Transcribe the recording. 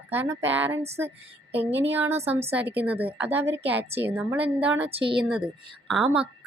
കാരണം പേരൻസ് എങ്ങനെയാണോ സംസാരിക്കുന്നത് അതവർ ക്യാച്ച് ചെയ്യും. നമ്മളെന്താണോ ചെയ്യുന്നത് ആ.